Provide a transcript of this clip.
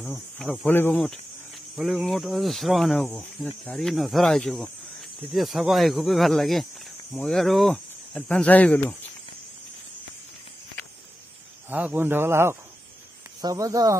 আৰু ভলীবমত অজস্ৰ মানুহ হ'ব, ইয়াত গাড়ী নধৰা হৈ যাব। তেতিয়া চাব আহি খুবেই ভাল লাগে। মই আৰু এডভান্স আহি গ'লো। আহক বন্ধুসকল, আহক, চাব যাওঁ।